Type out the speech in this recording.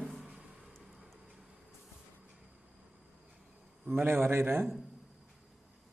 மேலே வரைகிறேன்.